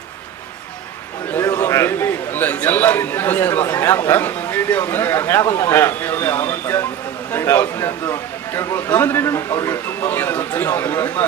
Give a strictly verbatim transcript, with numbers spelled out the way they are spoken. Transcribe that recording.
ದೇವರು ದೇವಿ ಎಲ್ಲ ರೀತಿಯ ಸಕಲ ಸೌಕರ್ಯಗಳನ್ನು ನೀಡಿ ಅವರಿಗೆ ಒಳ್ಳೆಯ ಆರೋಗ್ಯ ದಯಪಾಲಿಸಲಿ ಎಂದು ಕೇಳ್ಕೊಳ್ತಾ ಅವರಿಗೆ ತುಂಬ ಧನ್ಯವಾದಗಳನ್ನ.